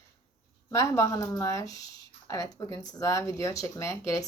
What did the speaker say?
Merhaba hanımlar. Evet, bugün size video çekmeye gerek.